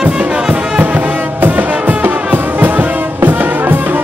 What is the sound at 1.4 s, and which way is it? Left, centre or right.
Music, right.